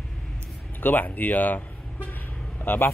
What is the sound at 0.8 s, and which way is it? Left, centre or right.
Speech, left.